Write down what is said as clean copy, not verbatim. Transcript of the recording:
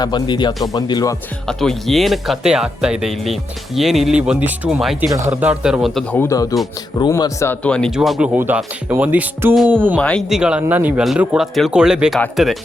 ಬಂದಿದೆಯಾ ಅಥವಾ ಬಂದಿಲ್ವಾ, ಅಥವಾ ಏನು ಕತೆ ಆಗ್ತಾ ಇದೆ ಇಲ್ಲಿ, ಏನು ಇಲ್ಲಿ ಒಂದಿಷ್ಟು ಮಾಹಿತಿಗಳು ಹರಿದಾಡ್ತಾ ಇರುವಂಥದ್ದು ಹೌದಾ, ಅದು ರೂಮರ್ಸ್ ಅಥವಾ ನಿಜವಾಗ್ಲೂ ಹೌದಾ, ಒಂದಿಷ್ಟು ಮಾಹಿತಿಗಳನ್ನು ನೀವೆಲ್ಲರೂ ಕೂಡ ತಿಳ್ಕೊಳ್ಳೇಬೇಕಾಗ್ತದೆ.